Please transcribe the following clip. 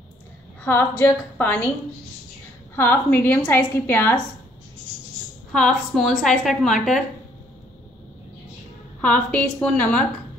Half जग पानी, half medium size की प्याज, half small size का टमाटर, हाफ टी स्पून नमक।